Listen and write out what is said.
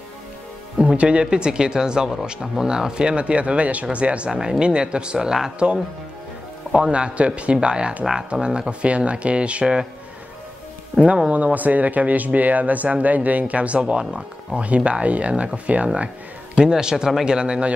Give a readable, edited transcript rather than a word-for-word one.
Úgyhogy egy picikét olyan zavarosnak mondanám a filmet, illetve vegyesek az érzelmeim. Minél többször látom, annál több hibáját látom ennek a filmnek, és nem mondom azt, hogy egyre kevésbé élvezem, de egyre inkább zavarnak a hibái ennek a filmnek. Minden esetre megjelenne egy nagyon